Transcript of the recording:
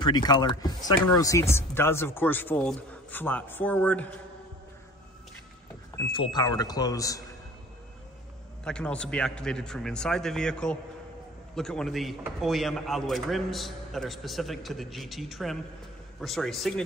Pretty color. Second row seats does of course fold flat forward and full power to close. That can also be activated from inside the vehicle. Look at one of the OEM alloy rims that are specific to the GT trim, or sorry, Signature.